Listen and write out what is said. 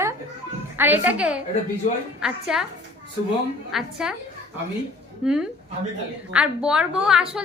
আর এটাকে? এটা বিজয়। আচ্ছা। শুভম। আচ্ছা। আমি। আর বর বউ আসল।